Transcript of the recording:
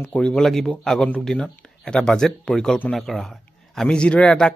কৰিব লাগিব আগন্তুক দিনত, এটা বাজেট পৰিকল্পনা কৰা হয়। আমি যিদৰে এটা